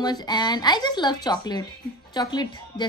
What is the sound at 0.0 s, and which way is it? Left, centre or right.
A woman's voice, centre.